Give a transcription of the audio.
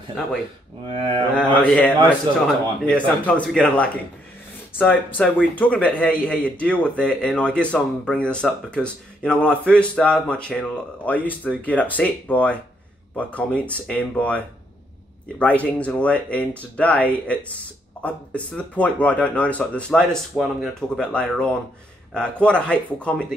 don't we? Well, most of the time. Yeah, sometimes we get unlucky. So we're talking about how you deal with that, and I guess I'm bringing this up because, you know, when I first started my channel, I used to get upset by comments and by ratings and all that, and today it's to the point where I don't notice. Like this latest one I'm going to talk about later on, quite a hateful comment that